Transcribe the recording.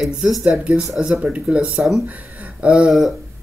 Exists that gives us a particular sum.